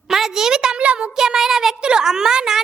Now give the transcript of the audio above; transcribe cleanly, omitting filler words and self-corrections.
మన జీవితంలో ముఖ్యమైన వ్యక్తులు అమ్మ, నాన్న.